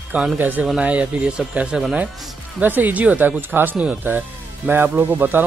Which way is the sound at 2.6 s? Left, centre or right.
Right.